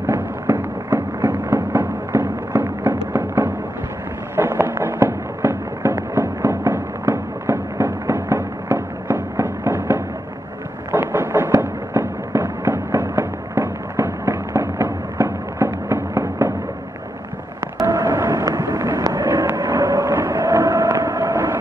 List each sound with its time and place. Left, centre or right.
0.0 s fireworks: right
10.9 s thunder: right
11.5 s fireworks: right
17.8 s a sound: right
19.2 s vehicle: right
19.5 s vehicle: right
20.1 s a sound: right
20.4 s vehicle: right